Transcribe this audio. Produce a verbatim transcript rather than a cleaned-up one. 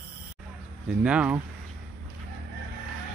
And now,